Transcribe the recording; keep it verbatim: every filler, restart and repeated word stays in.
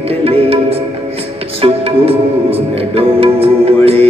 मिटले चुकून डोळे.